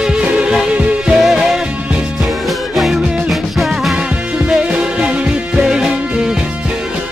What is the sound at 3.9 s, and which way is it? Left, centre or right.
Music, centre.